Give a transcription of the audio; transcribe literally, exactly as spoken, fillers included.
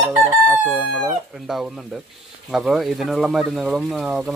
പല അസുഖങ്ങൾ ഉണ്ടാവുന്നുണ്ട്. അപ്പോൾ ഇതിനുള്ള മരുന്നുകളും ഒക്കെ.